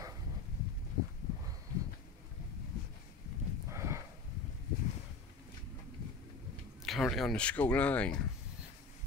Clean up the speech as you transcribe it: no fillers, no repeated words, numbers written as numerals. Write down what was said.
Currently on the school lane.